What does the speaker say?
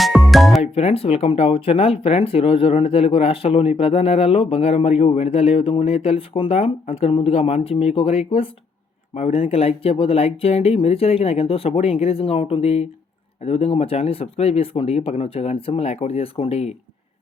Hi friends, welcome to our channel. Friends, ఈరోజు రెండు తెలుగు రాష్ట్రాల్లోని ప్రధాన నగరాల్లో బంగారం మరియు వెండి ధరలు ఏ విధంగా ఉన్నాయో తెలుసుకుందాం. అందుకని ముందుగా మా నుంచి మీకు ఒక రిక్వెస్ట్, మా వీడియోకి లైక్ చేయకపోతే లైక్ చేయండి. మీరు చేయలేక నాకు ఎంతో సపోర్ట్ ఎంకరేజింగ్గా ఉంటుంది. అదేవిధంగా మా ఛానల్ని సబ్స్క్రైబ్ చేసుకోండి, పక్కన వచ్చే గంట సింబల్ యాక్టివేట్ చేసుకోండి.